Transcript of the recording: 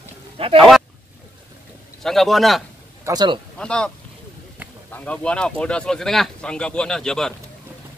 Awas. Sangga Buana, Kalsel. Mantap. Sangga Buana, Polda Sulawesi Tengah. Sangga Buana, Jabar.